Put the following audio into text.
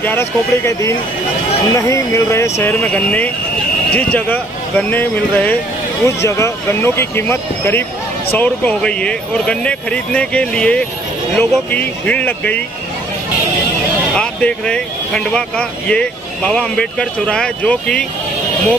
ग्यारस खोपड़ी के दिन नहीं मिल रहे शहर में गन्ने। जिस जगह गन्ने मिल रहे उस जगह गन्नों की कीमत करीब 100 रुपये हो गई है और गन्ने खरीदने के लिए लोगों की भीड़ लग गई। आप देख रहे खंडवा का ये बाबा अम्बेडकर चौराहा है जो कि।